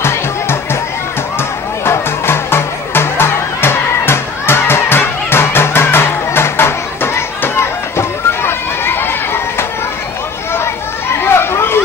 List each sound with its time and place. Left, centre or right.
0.0 s music: left
1.9 s music: left
10.5 s chatter: left